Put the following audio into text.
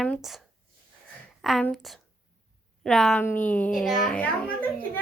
Emt. Rami. Yapmadım ki.